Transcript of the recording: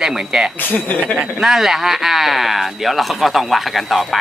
ได้เหมือนแก นั่นแหละฮะเดี๋ยวเราก็ต้องว่ากันต่อไป